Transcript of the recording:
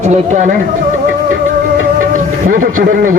சிலைக்கான ஈகச்சுடரினை.